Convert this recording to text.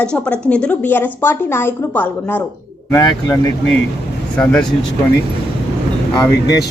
ప్రజాప్రతినిధులు, BRS party నాయకులు పాల్గొన్నారు. వినాయకులన్నింటినీ సందర్శించుకొని ఆ విఘ్నేశ్వర.